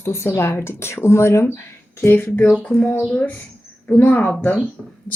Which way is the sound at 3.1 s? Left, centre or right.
Left.